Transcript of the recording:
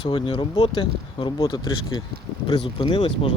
Сьогодні роботи. Робота трішки призупинилась, можна.